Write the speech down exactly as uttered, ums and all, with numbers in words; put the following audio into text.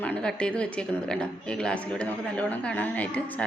ആണ് കട്ട് ചെയ്ത് വെച്ചേക്കുന്നത്. കണ്ടോ, ഈ ഗ്ലാസ്സിലൂടെ നമുക്ക് നല്ലോണം കാണാനായിട്ട് സാധിക്കും.